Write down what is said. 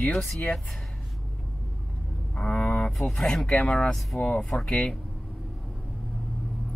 Use yet full frame cameras for 4K.